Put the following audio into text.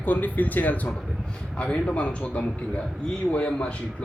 కొన్ని ఫిల్ చేయాల్సి ఉంటుంది. అవేంటో మనం చూద్దాం. ముఖ్యంగా ఈ OMR షీట్లో.